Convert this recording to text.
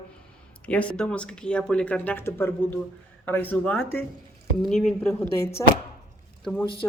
Я свідомо, скільки я по лікарнях тепер буду райзувати, мені він пригодиться, тому що.